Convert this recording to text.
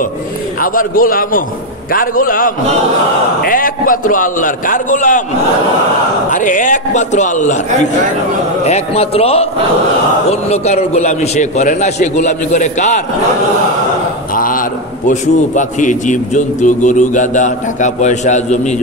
আবার গোলামও। কার গোলাম? একমাত্র আল্লাহর। কার গোলাম? আরে একমাত্র আল্লাহর, একমাত্র, অন্য কারোর গোলামি সে করে না, সে গোলামি করে কার? আর পশু পাখি জীব জন্তু গরু গাদা টাকা পয়সা জমি।